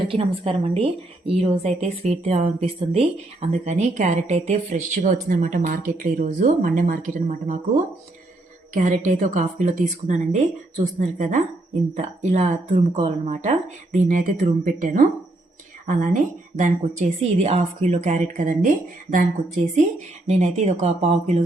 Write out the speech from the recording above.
అందరికీ నమస్కారం అండి. ఈరోజు అయితే స్వీట్ తినాలనిపిస్తుంది, అందుకని క్యారెట్ అయితే ఫ్రెష్గా వచ్చిందనమాట మార్కెట్లో. ఈరోజు మండే మార్కెట్ అనమాట మాకు. క్యారెట్ అయితే ఒక హాఫ్ కిలో తీసుకున్నానండి. చూస్తున్నారు కదా, ఇంత ఇలా తురుముకోవాలన్నమాట. దీన్ని అయితే తురుము పెట్టాను. అలానే దానికి వచ్చేసి ఇది half kilo carrot కదండి, దానికి వచ్చేసి నేనైతే ఇది ఒక పావు కిలో.